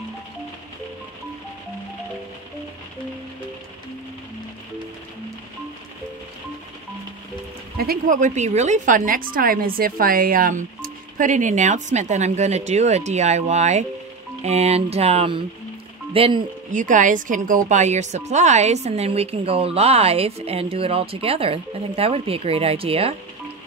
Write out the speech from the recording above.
I think what would be really fun next time is if I put an announcement that I'm going to do a DIY, and then you guys can go buy your supplies, and then we can go live and do it all together. I think that would be a great idea.